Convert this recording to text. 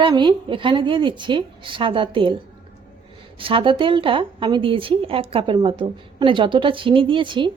আমি এখানে দিয়ে দিচ্ছি সাদা তেল। সাদা তেলটা আমি দিয়েছি 1 কাপের মতো, মানে যতটা চিনি দিয়েছি।